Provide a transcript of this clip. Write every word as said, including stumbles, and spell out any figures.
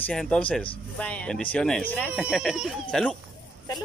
Gracias entonces. Vaya. Bendiciones. Gracias. Salud. Salud.